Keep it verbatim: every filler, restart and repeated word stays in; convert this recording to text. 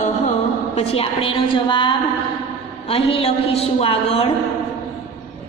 પછી આપણે એનો જવાબ અહીં લખીશું આગળ.